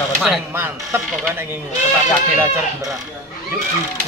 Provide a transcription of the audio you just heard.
Sing mantep pokoknya nek ngingu. Tetap yakin belajar beneran. Yuk.